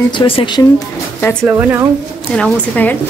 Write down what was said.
To a section that's lower now and almost hit my head.